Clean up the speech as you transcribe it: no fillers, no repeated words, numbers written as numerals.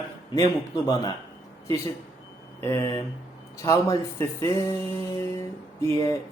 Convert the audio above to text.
Ne mutlu bana. Çeşit çalma listesi diye.